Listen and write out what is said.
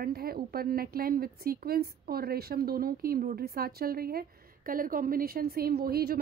है, ऊपर neckline with sequence और रेशम दोनों की एम्ब्रॉयडरी साथ चल रही है। Colour combination same वही जो।